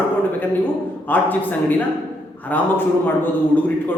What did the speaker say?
ಮಾಡ್ಕೊಂಡು ಬೇಕಾದ್ರೆ ನೀವು ಹಾಟ್ ಚಿಪ್ಸ್ ಅಂಗಡಿನ ಆರಾಮಾಗಿ ಶುರು ಮಾಡ್ಬೋದು. ಹುಡುಗರು ಇಟ್ಕೊಂಡು.